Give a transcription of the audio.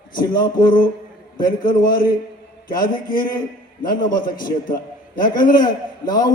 ಚಿಲ್ಲಾಪೂರು, ಬೆನಕನವಾರಿ, ಕ್ಯಾದಿಕೇರಿ ನನ್ನ ಮತಕ್ಷೇತ್ರ. ಯಾಕಂದ್ರೆ ನಾವು.